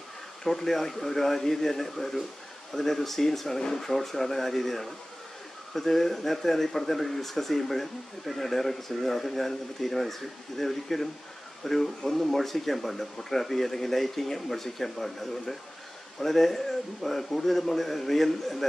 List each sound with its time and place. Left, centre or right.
0.4 s speech: centre